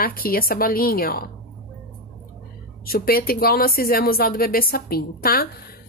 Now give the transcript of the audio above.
Aqui essa bolinha, ó. Chupeta igual nós fizemos lá do bebê sapinho, tá?